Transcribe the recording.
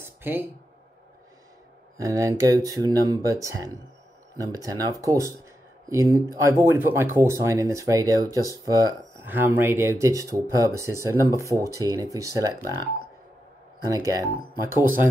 SP, and then go to number 10. Number 10. Now, of course, I've already put my callsign in this radio just for ham radio digital purposes. So number 14, if we select that, and again, my call sign.